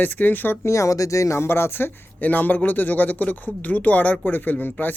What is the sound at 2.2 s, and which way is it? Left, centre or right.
Speech, left.